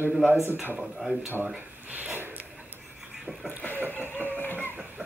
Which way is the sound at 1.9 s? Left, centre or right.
Right.